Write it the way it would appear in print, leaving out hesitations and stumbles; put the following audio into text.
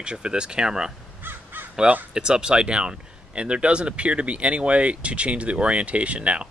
Picture for this camera. Well, it's upside down, and there doesn't appear to be any way to change the orientation now.